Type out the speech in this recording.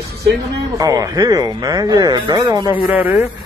Single name or Oh, hell, man. Yeah, they don't know who that is.